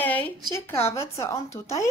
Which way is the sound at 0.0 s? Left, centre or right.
Centre.